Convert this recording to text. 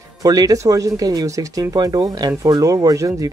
For latest version, can use 16.0, and for lower versions, you